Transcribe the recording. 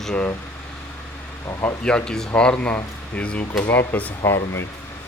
Якість гарна і звукозапис гарний.